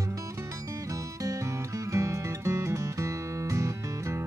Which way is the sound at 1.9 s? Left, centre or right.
Right.